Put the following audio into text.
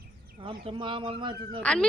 आमचं मग आम्हाला माहितच नाही. आणि मी.